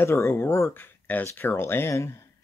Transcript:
Heather O'Rourke as Carol Ann.